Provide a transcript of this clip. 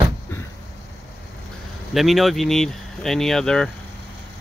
Let me know if you need any other.